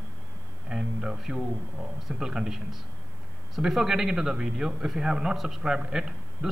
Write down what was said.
and a few simple conditions. So before getting into the video, if you have not subscribed yet, do